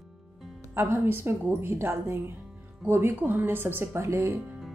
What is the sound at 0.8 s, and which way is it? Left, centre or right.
A woman's voice, right.